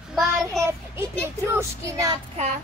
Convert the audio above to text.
Marchew i pietruszki natka.